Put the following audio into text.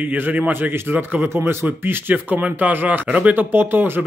Jeżeli macie jakieś dodatkowe pomysły, piszcie w komentarzach. Robię to po to, żeby